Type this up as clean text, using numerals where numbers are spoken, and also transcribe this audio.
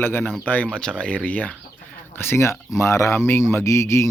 Ng time at saka area. Kasi nga maraming magiging